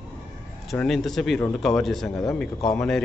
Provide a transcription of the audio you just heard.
చూడండి, ఇంతసేపు ఈ రెండు కవర్ చేసాం కదా. మీకు కామన్ ఏరియా.